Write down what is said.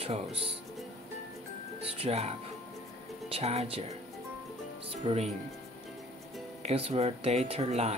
Controls, strap, charger, spring, extra data line.